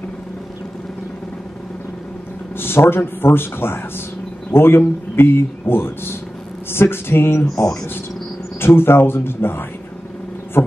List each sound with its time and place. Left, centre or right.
2.5 s a man's voice: left
8.5 s a man's voice: left